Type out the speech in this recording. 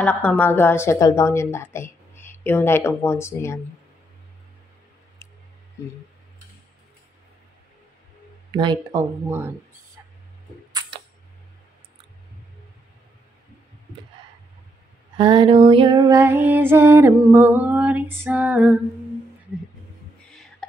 Na mag-settle down yan dati. Yung Knight of Wands na yan. Knight of Wands. I know you're rising the morning sun.